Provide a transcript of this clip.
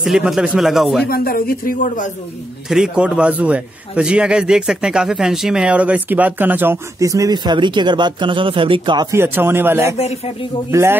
Sleeve मतलब इसमें लगा हुआ है, अंदर होगी, 3 कोट बाजू होगी, 3 कोट बाजू है। तो जी हाँ गाइस देख सकते हैं काफी फैंसी में है। और अगर इसकी बात करना चाहूँ तो इसमें भी फैब्रिक की अगर बात करना चाहूँ तो फैब्रिक काफी अच्छा होने वाला है। ब्लैकबेरी फैब्रिक होगी,